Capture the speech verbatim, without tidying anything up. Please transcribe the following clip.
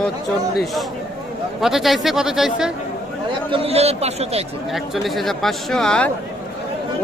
চল্লিশ। কত চাইছে? কত চাইছে? একচল্লিশ হাজার পাঁচশো চাইছে। একচল্লিশ হাজার পাঁচশো আর।